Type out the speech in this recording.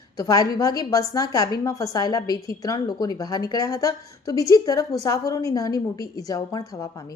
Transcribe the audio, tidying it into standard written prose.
તો ફાયર વિભાગે બસના કેબિનમાં ફસાયેલા 2થી 3 લોકોને બહાર નીકળ્યા હતા, તો બીજી તરફ મુસાફરોની નાની મોટી ઈજાઓ પણ થવા પામી.